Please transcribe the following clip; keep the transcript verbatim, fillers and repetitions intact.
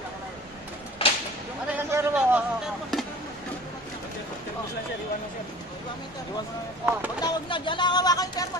Ano yung kaldero mo? Oo, oo. Thermos lang sir, iwan na sir. Iwan mo yung thermos. Oh, wag na, wag na. Diyan na, hawakan yung thermos.